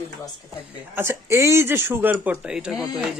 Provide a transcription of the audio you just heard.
আজকে থাকবে। আচ্ছা, এই যে সুগার পটটা, এটা কত? এই।